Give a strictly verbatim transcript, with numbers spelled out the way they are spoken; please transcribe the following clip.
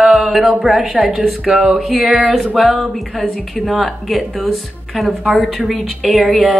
Little brush, I just go here as well because you cannot get those kind of hard to reach areas.